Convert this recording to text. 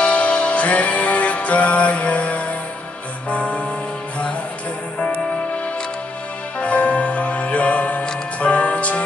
귓가에 은은하게 울려 퍼지.